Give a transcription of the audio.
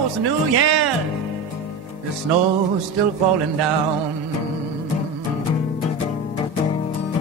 New Year, the snow's still falling down.